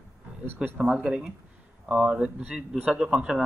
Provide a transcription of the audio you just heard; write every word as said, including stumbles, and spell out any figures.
इसको इस्तेमाल करेंगे। और दूसरी दूसरा जो फंक्शन।